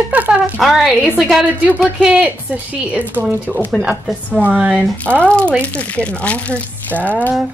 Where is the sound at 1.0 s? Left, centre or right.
Centre.